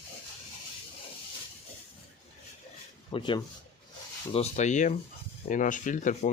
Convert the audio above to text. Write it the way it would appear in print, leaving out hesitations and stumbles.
Потім достаємо, і наш фільтр.